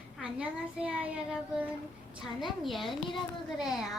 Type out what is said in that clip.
안녕하세요, 여러분. 저는 예은이라고 그래요.